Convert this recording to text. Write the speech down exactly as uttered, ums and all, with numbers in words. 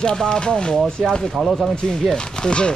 下巴、凤螺、虾子、烤肉串跟青鱼片，是不是？